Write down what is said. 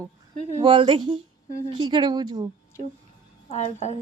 বল দেখি, কি করে বুঝবো? চুপ আর।